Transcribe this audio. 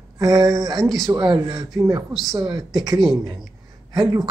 عندي سؤال فيما يخص التكريم، يعني هل.